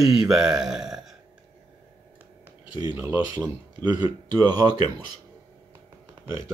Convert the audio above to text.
Päivää! Siinä Laslon lyhyt työhakemus. Ei.